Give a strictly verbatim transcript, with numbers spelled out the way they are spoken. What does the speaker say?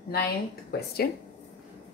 Ninth question.